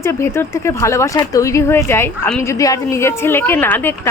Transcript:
যে ভেতর থেকে ভালোবাসা তৈরি হয়ে যায়, আমি যদি আজ নিজের ছেলেকে না দেখতাম।